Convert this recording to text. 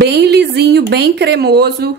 Bem lisinho, bem cremoso.